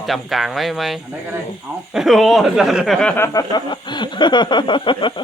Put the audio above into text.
จำกลางไว้ไหม อันใดก็ได้เอา โอ้สัน